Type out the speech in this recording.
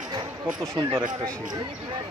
কত সুন্দর একটা সিঁড়ি।